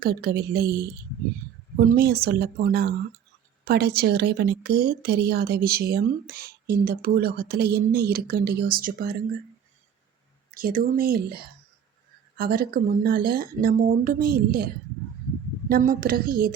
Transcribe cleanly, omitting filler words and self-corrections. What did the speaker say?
கேட்கவில்லை. உண்மையை சொல்லப்போனால் படைச்ச இறைவனுக்கு தெரியாத விஷயம் இந்த பூலோகத்தில் என்ன இருக்குன்னு யோசிச்சு பாருங்க. எதுவுமே இல்லை. அவருக்கு முன்னால் நம்ம ஒன்றுமே இல்லை. நம்ம பிறகு எது?